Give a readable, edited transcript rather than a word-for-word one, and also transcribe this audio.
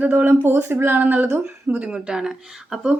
എത്രത്തോളം പോസിബിൾ ആണെന്നുള്ളതും ബുദ്ധിമുട്ടാണ്. അപ്പോൾ.